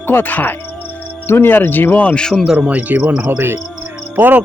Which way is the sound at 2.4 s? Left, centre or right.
Centre.